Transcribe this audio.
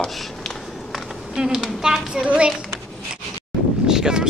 That's delicious. She's got some